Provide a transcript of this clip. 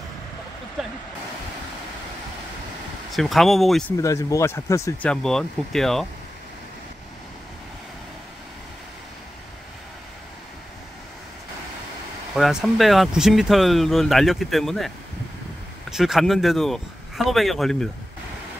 지금 감아보고 있습니다. 지금 뭐가 잡혔을지 한번 볼게요. 거의 한 390m를 날렸기 때문에 줄 감는데도 한 500여 걸립니다.